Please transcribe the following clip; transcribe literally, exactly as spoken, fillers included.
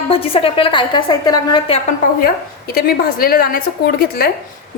भजीसाठी आपल्याला काय काय साहित्य लागणार आहे ते आपण पाहूया. इथे मी भाजलेल्या दाण्याचं कूट घेतलंय.